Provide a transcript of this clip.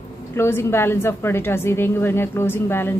Closing balance of creditors. இது எங்கே வருங்க? Closing balance.